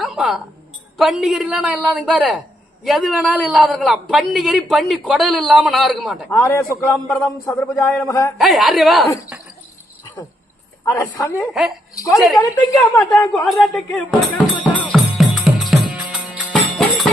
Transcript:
ஆமா, பன்னிகறிலாம் நான் இல்லாதங்க பாரு, எது வேணாலும் இல்லாத இருக்கலாம். பன்னிகறி பன்னி குடல் இல்லாம நான் இருக்க மாட்டேன். ஆரே சுக்லாம் பிரதம் சதுர்புஜாய நமக. ஏய் யாருவா? அரே சாமி, கோழி திங்க மாட்டேன், கோராட்டுக்கு போக மாட்டேன்.